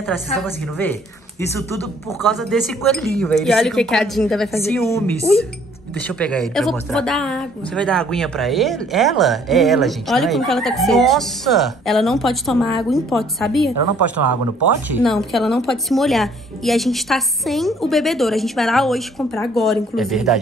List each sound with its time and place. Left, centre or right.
0.0 s a woman's voice: centre
2.0 s a woman's voice: centre
13.7 s speech: right
14.9 s a woman's voice: centre